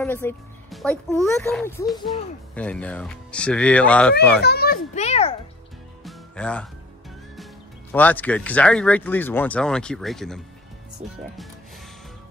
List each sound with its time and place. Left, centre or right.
0.0 s speech: centre
4.4 s a child's voice: left
6.0 s music: centre
7.9 s speech: centre